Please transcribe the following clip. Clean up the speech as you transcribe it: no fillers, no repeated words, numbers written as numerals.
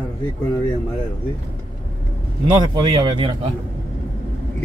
Sí, cuando había mareros, sí. No se podía venir acá.